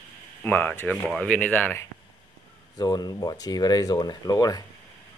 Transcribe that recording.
Mở chỉ cần bỏ cái viên này ra này, dồn bỏ chì vào đây, dồn này, lỗ này.